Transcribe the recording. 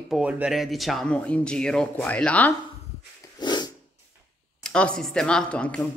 Polvere, diciamo, in giro qua e là. Ho sistemato anche un